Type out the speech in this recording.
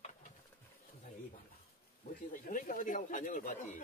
세상에 이 봐라. 멋진 사진. 그러니까 어디 가면 환영을 받지.